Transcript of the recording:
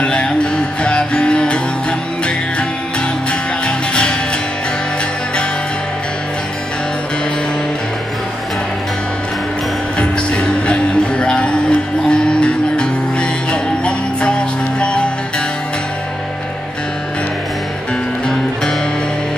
Land of cotton, old and beer, not forgotten. Dixieland where I was born, early one frosty morn.